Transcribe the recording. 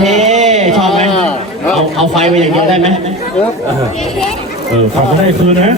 ชอบไหมเอาไฟไปอย่างเดียวได้ไหม เออฟังไม่ได้คืนนะ